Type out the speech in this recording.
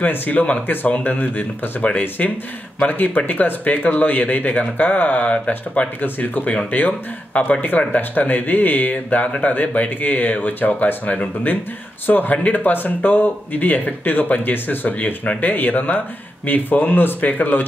ఫ్రీక్వెన్సీలో మనకి సౌండ్ అనేది వినిపించబడేసి మనకి పర్టికులర్ స్పీకర్లో ఏదైతే కనుక డస్ట్ పార్టికల్స్ ఇరుక్కుపోయి ఉంటాయో ఆ పర్టికులర్ డస్ట్ అనేది దాంట్లో అదే బయటికి వచ్చే అవకాశం అనేది ఉంటుంది. సో 100% ఇది ఎఫెక్టివ్గా పనిచేసే సొల్యూషన్. అంటే ఏదన్నా మీ ఫోన్ స్పీకర్లో.